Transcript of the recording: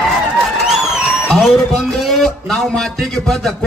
ಅವರು ಬಂದು ನಾವು ಮಾತಿಗೆ ಬದ್ದ.